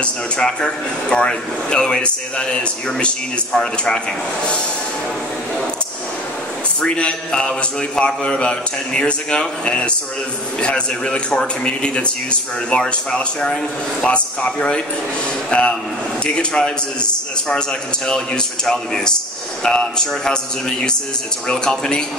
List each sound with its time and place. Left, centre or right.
0.0 s a man's voice: centre
6.8 s a man's voice: centre
21.5 s a man's voice: centre